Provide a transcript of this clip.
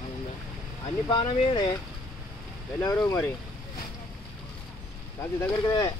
అన్ని పానమేనే వెళ్ళెవరు మరి? కాదు దగ్గరికి.